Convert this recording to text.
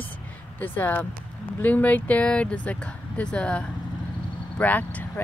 There's a bloom right there. There's a bract right.